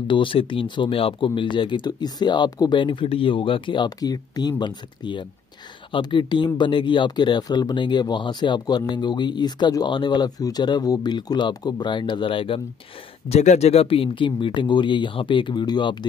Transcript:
200 से 300 में आपको मिल जाएगी। तो इससे आपको बेनिफिट ये होगा कि आपकी टीम बन सकती है, आपकी टीम बनेगी, आपके रेफरल बनेंगे, वहाँ से आपको अर्निंग होगी। इसका जो आने वाला फ्यूचर है वो बिल्कुल आपको ब्राइट नज़र आएगा। जगह जगह पे इनकी मीटिंग हो रही है। यहाँ पे एक वीडियो आप।